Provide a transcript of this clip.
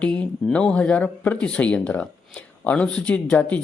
9,000 प्रतिसंयंत्र. अनुसूचित जाती.